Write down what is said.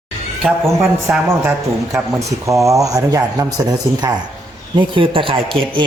ครับผมพันซามองทาตูมครับมันสิขออนุญาตนำเสนอสินค้า นี่คือตะข่ายเกรด A